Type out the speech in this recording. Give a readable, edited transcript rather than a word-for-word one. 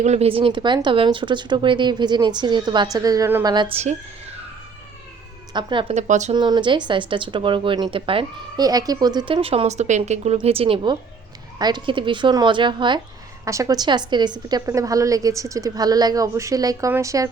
এগুলো ভেজে নিতে পারেন, তবে আমি ছোটো ছোটো করে দিয়ে ভেজে নিচ্ছি, যেহেতু বাচ্চাদের জন্য বানাচ্ছি। আপনারা আপনাদের পছন্দ অনুযায়ী সাইজটা ছোটো বড় করে নিতে পারেন। এই একই পদ্ধতিতে আমি সমস্ত প্যানকেকগুলো ভেজে নিব। আর এটা খেতে ভীষণ মজা হয়। আশা করছি আজকের রেসিপিটি আপনাদের ভালো লেগেছে। যদি ভালো লাগে অবশ্যই like, comment, share.